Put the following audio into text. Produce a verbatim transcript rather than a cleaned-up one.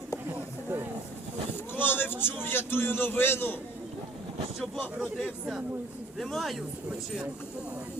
Коли вчув я тую новину, що Бог родився, не маю спочину.